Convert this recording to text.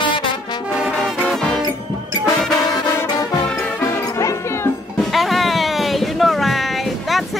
Thank you. Hey, you know, right? That's